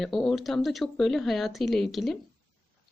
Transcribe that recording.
O ortamda çok böyle hayatıyla ilgili.